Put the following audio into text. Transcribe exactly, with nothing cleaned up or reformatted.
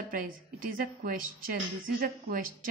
Surprise. It is a question. This is a question.